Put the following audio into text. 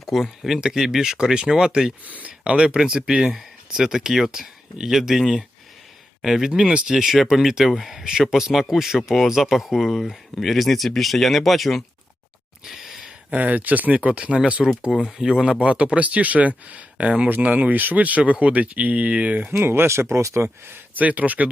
Він такий більш коричнюватий, але в принципі це такі от єдині відмінності, що я помітив, що по смаку, що по запаху різниці більше я не бачу. Часник от на м'ясорубку його набагато простіше, можна, ну, і швидше виходить, і, ну, легше просто. Цей трошки.